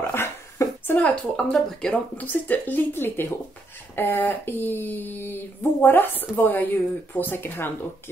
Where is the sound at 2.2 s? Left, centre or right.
Left.